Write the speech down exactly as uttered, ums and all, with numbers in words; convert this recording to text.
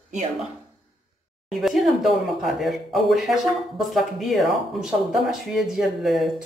يلا. حبيباتي غنبداو المقادير. أول حاجة بصله كبيرة مشلضه مع شوية ديال.